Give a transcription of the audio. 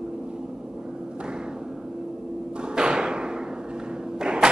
(no speech)